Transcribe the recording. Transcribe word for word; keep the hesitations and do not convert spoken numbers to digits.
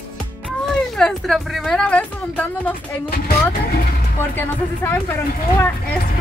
Ay, nuestra primera vez montándonos en un bote, porque no sé si saben, pero en Cuba es